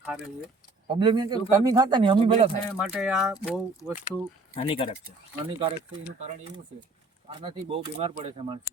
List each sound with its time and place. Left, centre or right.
0.0 s speech: centre
0.9 s speech: centre
2.8 s speech: centre
4.5 s speech: centre
5.5 s speech: centre
7.4 s speech: centre